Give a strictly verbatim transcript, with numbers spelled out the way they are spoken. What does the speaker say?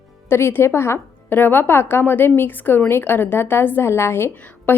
तर इथे पहा, रवा पाकामध्ये मिक्स करून एक अर्धा तास झाला आहे.